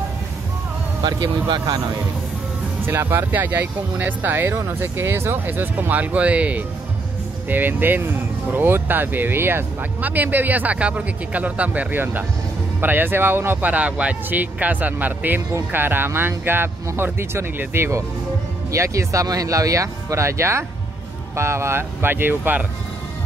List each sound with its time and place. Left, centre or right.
1.0 s speech: right
2.8 s speech: right
18.7 s speech: right